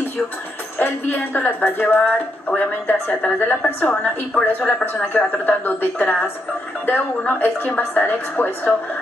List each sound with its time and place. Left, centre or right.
0.7 s a woman's voice: left
3.1 s a woman's voice: left
3.3 s a woman's voice: left